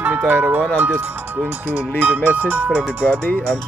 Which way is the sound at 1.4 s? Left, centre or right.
Right.